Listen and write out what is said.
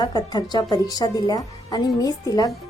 कथ्थकच्या परीक्षा दिल्या आणि मीच तिला.